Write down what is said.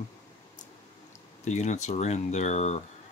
The units are in their